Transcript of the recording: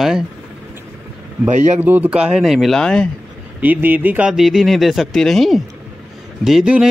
हैं? भैया के दूध काहे नहीं मिलाए? ई दीदी का दीदी नहीं दे सकती रही? दीदी नहीं।